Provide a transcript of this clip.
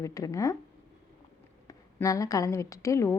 விட்டுருங்க. நல்லா கலந்து விட்டுட்டு லோ